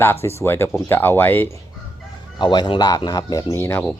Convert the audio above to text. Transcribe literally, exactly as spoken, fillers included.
รากสวยๆเดี๋ยวผมจะเอาไว้ เอาไว้ทั้งรากนะครับ แบบนี้นะครับผม